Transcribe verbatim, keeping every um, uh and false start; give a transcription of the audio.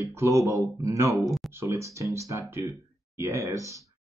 Global no. So let's change that to yes.